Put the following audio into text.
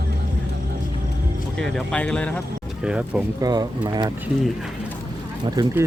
โอเค เดี๋ยวไปกันเลยนะครับ โอเคครับผมก็มาถึงที่